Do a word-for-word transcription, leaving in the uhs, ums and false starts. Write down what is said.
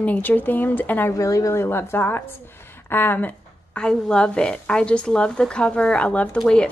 Nature themed, and I really, really love that. Um, I love it. I just love the cover. I love the way it